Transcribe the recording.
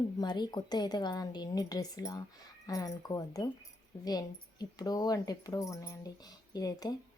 మరీ కొత్త అయితే కాదండి, ఎన్ని డ్రెస్సులా అని అనుకోవద్దు. ఇవి ఎప్పుడో అంటే ఎప్పుడో ఉన్నాయండి. ఇదైతే.